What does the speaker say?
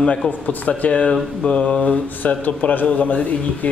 Jako v podstatě se to podařilo zamezit i díky.